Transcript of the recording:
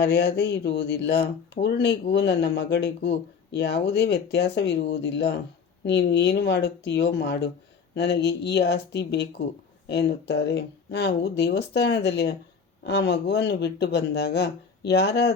ಮರ್ಯಾದೆ ಇರುವುದಿಲ್ಲ. ಪೂರ್ಣಿಗೂ ನನ್ನ ಮಗಳಿಗೂ ಯಾವುದೇ ವ್ಯತ್ಯಾಸವಿರುವುದಿಲ್ಲ. ನೀನು ಏನು ಮಾಡುತ್ತೀಯೋ ಮಾಡು, ನನಗೆ ಈ ಆಸ್ತಿ ಬೇಕು ಎನ್ನುತ್ತಾರೆ. ನಾವು ದೇವಸ್ಥಾನದಲ್ಲಿ ಆ ಮಗುವನ್ನು ಬಿಟ್ಟು ಬಂದಾಗ ಯಾರಾದರೂ.